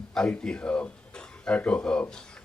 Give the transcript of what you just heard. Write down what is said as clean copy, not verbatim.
IT hub, auto hub.